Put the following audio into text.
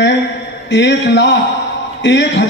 1,01,000।